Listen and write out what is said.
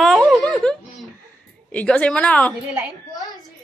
Igo sa imo no. Dili lain.